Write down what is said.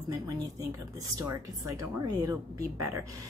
When you think of the stork, it's like, don't worry, it'll be better.